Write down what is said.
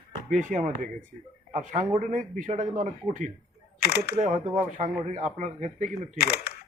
বেশি আমরা দেখেছি। আর সাংগঠনিক বিষয়টা কিন্তু অনেক কঠিন, সেক্ষেত্রে হয়তো বা সাংগঠনিক আপনার ক্ষেত্রে কিন্তু ঠিক আছে।